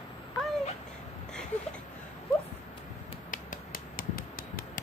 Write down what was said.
Bye.